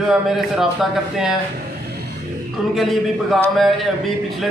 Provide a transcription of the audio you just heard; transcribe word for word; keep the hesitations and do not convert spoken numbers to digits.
जो है मेरे से राब्ता करते हैं, उनके लिए भी पैगाम है। अभी पिछले।